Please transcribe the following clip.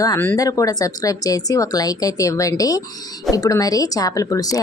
అందరూ కూడా సబ్స్క్రైబ్ చేసి ఒక లైక్ అయితే ఇవ్వండి. ఇప్పుడు మరి చేపల పులుసు.